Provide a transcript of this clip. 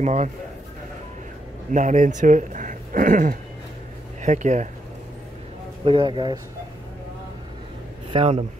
Not into it. Heck yeah. Look at that, guys. Found them.